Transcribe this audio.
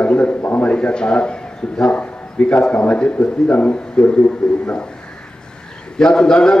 लागूनच महामारीच्या काळात सुद्धा विकास कामाचेर कसलीच आमी तडजोड करूंक ना. ह्या सुदारणा.